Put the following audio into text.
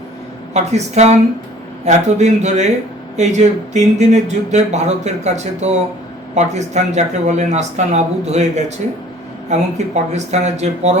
পাকিস্তান এতদিন ধরে এই যে 3 দিনের যুদ্ধে ভারতের কাছে তো পাকিস্তান যাকে বলে নাস্তা নাবুদ হয়ে গেছে। এমনকি পাকিস্তানের যে পরম